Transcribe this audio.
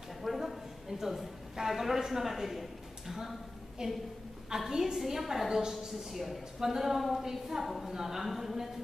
¿De acuerdo? Entonces, Cada color es una materia. Ajá. Aquí serían para dos sesiones. ¿Cuándo lo vamos a utilizar? Pues cuando hagamos alguna